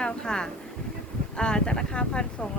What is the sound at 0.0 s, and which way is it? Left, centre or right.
Speech, centre.